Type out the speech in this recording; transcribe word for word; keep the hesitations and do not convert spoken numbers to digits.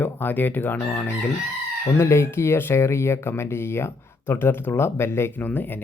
ആദ്യമായിട്ട് കാണുകയാണെങ്കിൽ ഒന്ന് ലൈക്ക് ചെയ്യുക, ഷെയർ ചെയ്യുക, കമൻറ്റ് ചെയ്യുക, തൊട്ടടുത്തുള്ള ബെല്ലൈക്കനൊന്ന്.